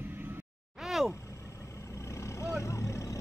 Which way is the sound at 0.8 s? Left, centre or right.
Centre.